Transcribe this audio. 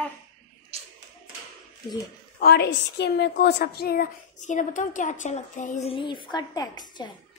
ये। और इसके मेरे को सबसे ज़्यादा इसके अंदर बताऊँ क्या अच्छा लगता है, इस लीफ का टेक्सचर।